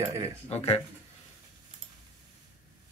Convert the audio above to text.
Yeah, it is. Okay.